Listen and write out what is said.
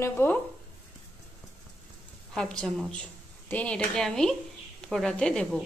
নেব হাফ চামচ। দেন এটাকে আমি ফোটাতে দেব।